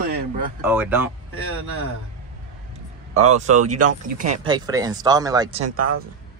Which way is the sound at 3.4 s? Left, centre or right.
Right.